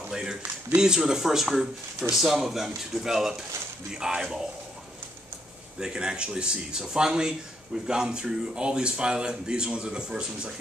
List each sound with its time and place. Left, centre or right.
0.1 s speech: centre
5.8 s speech: centre